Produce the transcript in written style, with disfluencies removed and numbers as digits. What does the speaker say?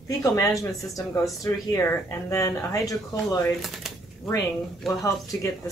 Fecal management system goes through here, and then a hydrocolloid ring will help to get the